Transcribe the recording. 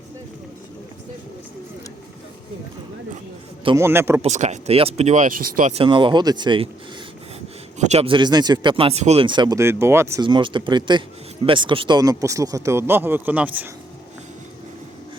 Тому не пропускайте. Я сподіваюся, що ситуація налагодиться і хоча б з різницею в 15 хвилин все буде відбуватися, зможете прийти безкоштовно послухати одного виконавця.